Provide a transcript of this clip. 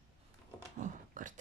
О, карти.